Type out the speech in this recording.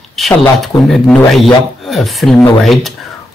إن شاء الله تكون النوعية في الموعد.